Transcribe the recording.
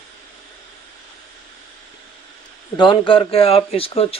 Done करके आप इसको।